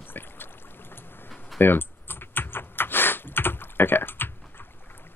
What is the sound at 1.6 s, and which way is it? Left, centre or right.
Typing, left.